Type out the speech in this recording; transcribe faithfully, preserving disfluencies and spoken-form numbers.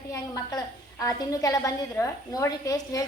ಹೆಂಗೆ ಮಕ್ಕಳು ತಿನ್ನೋಕೆಲ್ಲ ಬಂದಿದ್ರು ನೋಡಿ ಟೇಸ್ಟ್ ಹೇಳಿ.